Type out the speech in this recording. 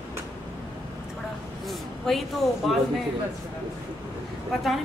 थोड़ा वही तो बाद में पता नहीं।